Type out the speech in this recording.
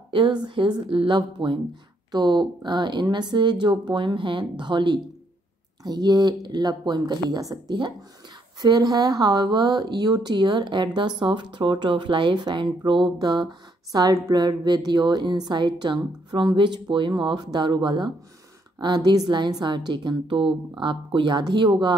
Is his love poem. तो इनमें से जो पोइम है धौली, ये लव पोइम कही जा सकती है। फिर है however you tear at the soft throat of life and probe the salt blood with your inside tongue, from which poem of Darubala these lines are taken. तो आपको याद ही होगा।